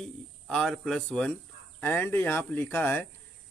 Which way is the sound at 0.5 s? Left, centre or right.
Centre.